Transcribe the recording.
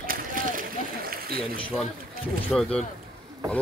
يعني شلون؟ شوفوا شلون هذول.